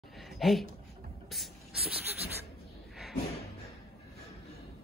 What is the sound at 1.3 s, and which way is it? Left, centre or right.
Spray, centre.